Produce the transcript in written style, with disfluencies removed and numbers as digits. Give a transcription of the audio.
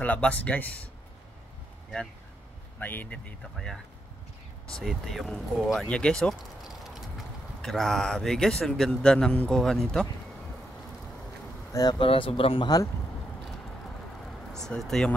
Sa labas, guys. Yan. Mainit dito kaya. So ito yung kuha niya, guys, oh. Grabe guys, ang ganda ng kuha nito. Kaya para sobrang mahal. So ito yung